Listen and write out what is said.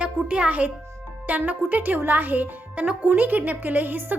त्या कुठे आहेत, त्यांना कुठे ठेवलं आहे, त्यांना कोणी किडनॅप केलं, हे सगळं.